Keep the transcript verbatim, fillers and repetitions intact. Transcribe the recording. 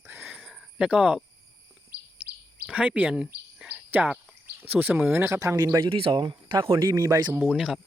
แล้วก็ ให้เปลี่ยน จากสูตรเสมอนะครับ ทางดินใบชุดที่ สอง ถ้าคนที่มีใบสมบูรณ์เนี่ยครับ